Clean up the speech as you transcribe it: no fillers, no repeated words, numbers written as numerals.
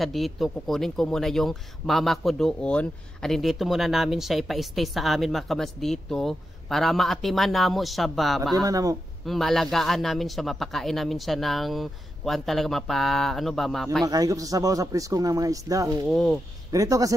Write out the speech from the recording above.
Dito, kukunin ko muna yung mama ko doon. And dito muna namin siya ipa-stay sa amin mga kamas dito para maatiman namo siya ba. Atiman na mo. Maalagaan namin siya, mapakain namin siya ng kuan talaga, mapa ano ba, Yung makahigop sa sabaw sa presko ng mga isda. Oo. Ganito kasi.